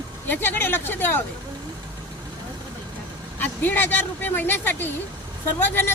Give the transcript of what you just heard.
याच्याकडे लक्ष द्यावे. आज 1,500 रुपये महिन्यासाठी सर्वजण.